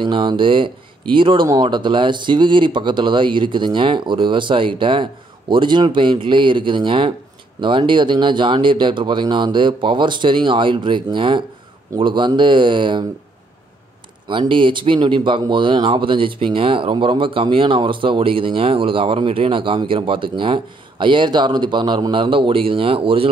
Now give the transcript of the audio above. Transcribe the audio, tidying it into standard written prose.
வந்து ஈரோடு மாவட்டத்தில் சிவகிரி பக்கத்தில் தான் இருக்குதுங்க. ஒரு விவசாயிகிட்ட ஒரிஜினல் பெயிண்ட்லேயே இருக்குதுங்க. இந்த வண்டி பார்த்திங்கன்னா John Deere tractor பார்த்திங்கன்னா வந்து power steering oil பிரேக்குங்க. உங்களுக்கு வந்து வண்டி ஹெச்பின்னு அப்படின்னு பார்க்கும்போது 45 ஹெச்பிங்க. ரொம்ப ரொம்ப கம்மியான ஹவர்ஸ் தான் ஓடிக்குதுங்க. உங்களுக்கு அவர் மீட்டரே நான் காமிக்கிறேன் பார்த்துக்குங்க. 5616 மணி நேரம் தான் ஓடிக்குதுங்க. ஒரிஜினல்.